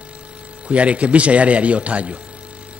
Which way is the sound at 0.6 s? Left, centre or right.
Right.